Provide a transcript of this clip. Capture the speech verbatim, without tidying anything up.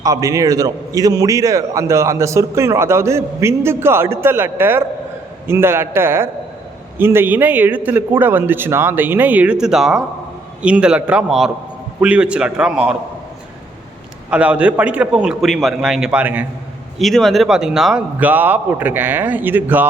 அப்படின்னு எழுதுகிறோம். இது முடிகிற அந்த அந்த சொற்கள், அதாவது பிந்துக்கு அடுத்த லெட்டர், இந்த லெட்டர் இந்த இணை எழுத்துல கூட வந்துச்சுன்னா அந்த இணை எழுத்து தான் இந்த லெட்டராக மாறும், புள்ளி வச்ச லெட்டராக மாறும். அதாவது படிக்கிறப்போ உங்களுக்கு புரியும் பாருங்களேன். இங்கே பாருங்கள், இது வந்துட்டு பார்த்தீங்கன்னா கா போட்டிருக்கேன், இது கா.